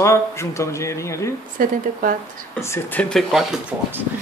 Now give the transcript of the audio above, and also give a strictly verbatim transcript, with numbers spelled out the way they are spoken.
Só juntando um dinheirinho ali. setenta e quatro. setenta e quatro pontos.